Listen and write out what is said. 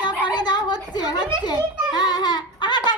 দাও, পানি দাও, হচ্ছে হচ্ছে, হ্যাঁ হ্যাঁ।